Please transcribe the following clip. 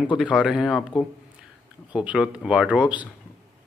को दिखा रहे हैं आपको खूबसूरत वार्डरोब्स।